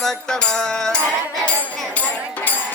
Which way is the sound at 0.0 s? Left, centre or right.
Centre.